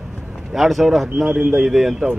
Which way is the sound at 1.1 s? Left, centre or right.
Centre.